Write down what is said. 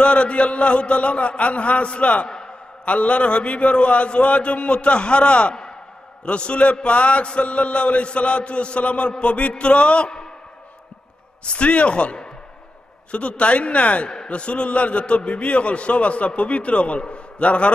রাদিয়াল্লাহু তাআলা আনহা আছলা আল্লাহর হাবিবর ওয়া আজওয়াজুম মুতাহহারা, রসুলে পাক সাল্লাল্লাহু আলাইহি সাল্লাতু ওয়াসসালামর পবিত্র স্ত্রী অকল। শুধু তাইন নায়, রসুলুল্লাহর যত বিবি অকল সব আছলা পবিত্র অকল, যার কারণে।